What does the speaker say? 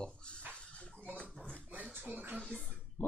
僕も毎日こんな感じです。ま